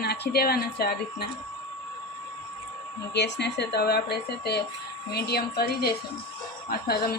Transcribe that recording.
નાખી દેવાના છે આ રીતના. ગેસને છે તો હવે આપણે છે તે મીડિયમ કરી દઈશું, અથવા તમે.